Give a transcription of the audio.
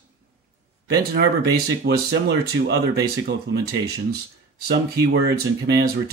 Benton Harbor BASIC was similar to other BASIC implementations. Some keywords and commands were